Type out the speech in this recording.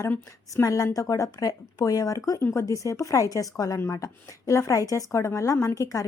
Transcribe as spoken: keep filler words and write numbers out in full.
Smell అంతా కూడా పోయే వరకు ఇంకొద్దిసేపు ఫ్రై చేసుకోవాలన్నమాట. ఇలా ఫ్రై చేసుకోవడం వల్ల మనకి కర్రీ.